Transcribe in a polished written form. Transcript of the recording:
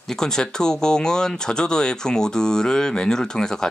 니콘 Z50은 저조도 AF 모드를 메뉴를 통해서.